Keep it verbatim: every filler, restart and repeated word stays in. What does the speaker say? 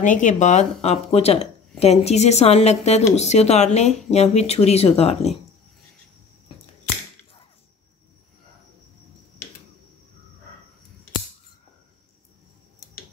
के बाद आपको कैंची से आसान लगता है तो उससे उतार लें या फिर छुरी से उतार लें।